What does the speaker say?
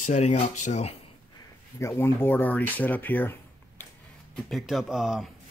Setting up, so we've got one board already set up here. We picked up